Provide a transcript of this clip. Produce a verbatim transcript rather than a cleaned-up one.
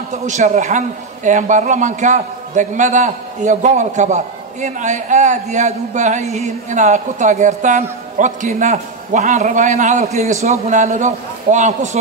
U sharaxan baarlamanka degmada iyo gobolkaba in ay aad iyo aad u baahan yihiin inaad ku taageertaan codkiinna. Waxaan rabaa inaan hadalkayga soo gunaanado oo aan ku.